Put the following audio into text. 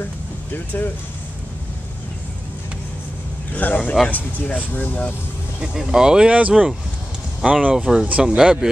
Do it to it. I don't think SP2 has room though. Oh, he has room. I don't know for something that big.